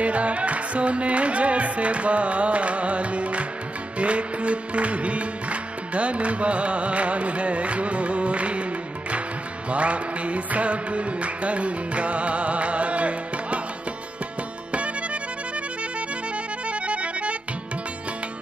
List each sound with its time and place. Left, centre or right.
0.0 s music: right
9.7 s music: right
16.8 s accordion: right